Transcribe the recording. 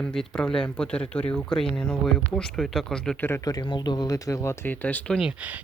Відправляємо по території України Новою поштою, також до території Молдови, Литви, Латвії та Естонії.